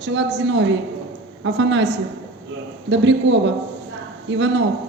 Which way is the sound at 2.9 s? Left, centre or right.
Right.